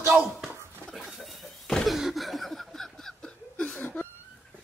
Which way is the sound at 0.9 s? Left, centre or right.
Centre.